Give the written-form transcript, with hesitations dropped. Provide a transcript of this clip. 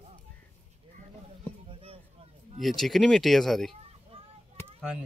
ये चिकनी मिट्टी है सारी? हाँ।